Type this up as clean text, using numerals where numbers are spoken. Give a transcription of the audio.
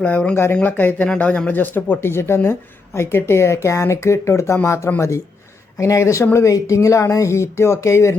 ഫ്ലേവറും കാര്യങ്ങളൊക്കെ അതിൽ തന്നെ ഉണ്ടാവും. നമ്മൾ ജസ്റ്റ് പൊട്ടിച്ചിട്ടൊന്ന് അതിക്ക് ക്യാനക്ക് ഇട്ട് കൊടുത്താൽ മാത്രം മതി. അങ്ങനെ ഏകദേശം നമ്മൾ വെയിറ്റിങ്ങിലാണ്. ഹീറ്റ് ഒക്കെ ആയി വരുന്നത്.